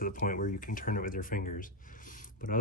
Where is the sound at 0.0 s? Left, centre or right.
Left.